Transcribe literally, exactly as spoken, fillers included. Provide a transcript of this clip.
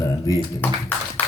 நன்றியை தெரிவித்துக்.